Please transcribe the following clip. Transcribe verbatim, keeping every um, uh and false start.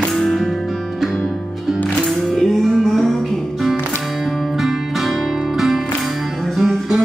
In my kitchen, 'cause it's